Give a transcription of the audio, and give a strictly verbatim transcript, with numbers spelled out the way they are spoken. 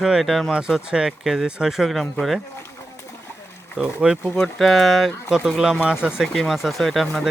এটার মাছ হচ্ছে এক কেজি ছয়শো গ্রাম করে। তো ওই পুকুরটা কতগুলা মাছ আছে, কি মাছ আছে, এটা আপনাদের।